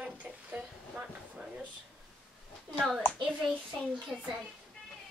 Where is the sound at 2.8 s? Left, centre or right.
Centre.